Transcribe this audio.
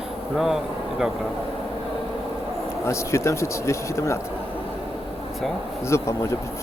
No i dobra. A z 737 lat. Co? Zupa może być.